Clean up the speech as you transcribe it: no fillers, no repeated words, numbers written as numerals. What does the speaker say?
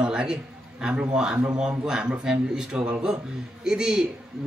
होला कि हाम्रो ममको, हाम्रो फ्यामिली स्ट्रगलको यदि।